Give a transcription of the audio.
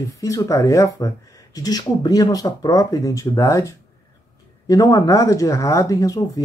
Difícil tarefa de descobrir nossa própria identidade e não há nada de errado em resolver.